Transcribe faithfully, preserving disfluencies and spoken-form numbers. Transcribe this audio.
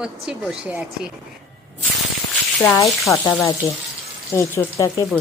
করছি, বসে আছি। প্রায় ছটা বাজে। এঁচোড়টাকে।